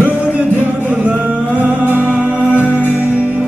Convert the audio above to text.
Further down the line.